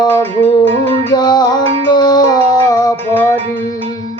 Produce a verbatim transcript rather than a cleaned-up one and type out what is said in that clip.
ভুজঙ্গ পরি।